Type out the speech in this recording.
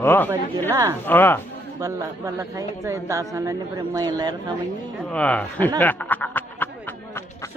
हो। परिदिला। बल्ल बल्ल खाइ चाहिँ दासनलाई नै पुरै मैला लगाएर खाने।